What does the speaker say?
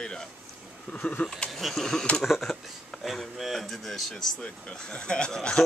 Up. Ain't it, man? I did that shit slick though.